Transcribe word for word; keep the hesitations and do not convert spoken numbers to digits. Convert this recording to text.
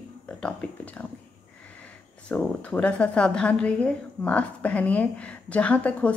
Topic पे जाऊंगी। सो, थोड़ा सा सावधान रहिए, मास्क पहनिए, जहाँ तक हो।